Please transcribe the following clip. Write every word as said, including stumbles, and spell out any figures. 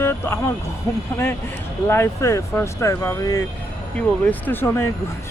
তো আমার ঘুম মানে লাইফে ফার্স্ট টাইম আমি কি বলবো স্টেশনে।